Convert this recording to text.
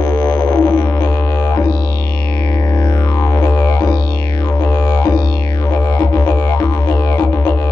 (no speech)